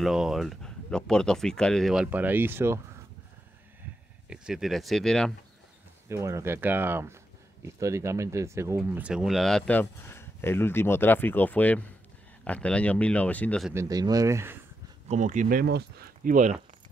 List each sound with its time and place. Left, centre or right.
0.0 s speech: centre
4.3 s speech: centre
6.0 s speech: centre
13.7 s speech: centre
15.0 s speech: right